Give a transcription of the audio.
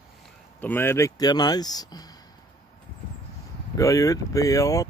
De är riktiga nice. Bra ljud, PA.